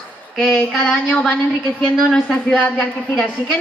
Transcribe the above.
Que cada año van enriqueciendo nuestra ciudad de Algeciras. Así que